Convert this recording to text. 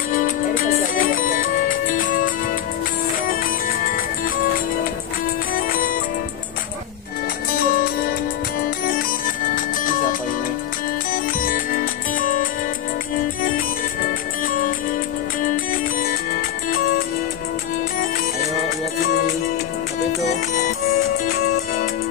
Ini siapa ini? Ayo lihat sini. Apa itu?